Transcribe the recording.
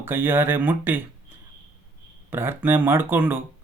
ಕೈಯಾರೆ ಮುಟ್ಟಿ ಪ್ರಾರ್ಥನೆ ಮಾಡಿಕೊಂಡು.